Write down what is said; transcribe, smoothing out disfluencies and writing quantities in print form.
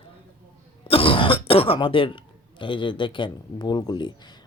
আমাদের এই যে দেখেন ভুলগুলি।